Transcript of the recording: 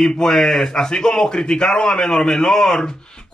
Y pues así como criticaron a Menor Menor.